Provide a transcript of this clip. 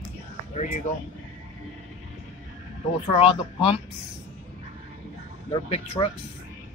There you go. Those are all the pumps. They're big trucks.